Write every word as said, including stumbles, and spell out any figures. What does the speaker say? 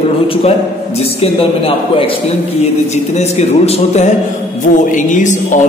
हो चुका है, जिसके अंदर मैंने आपको एक्सप्लेन किए थे जितने इसके रूल्स होते हैं वो इंग्लिश और।